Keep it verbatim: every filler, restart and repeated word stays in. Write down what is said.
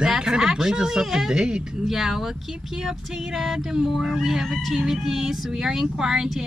That's That kind of brings us up to it. date. Yeah, we'll keep you updated the more we have activities. We are in quarantine.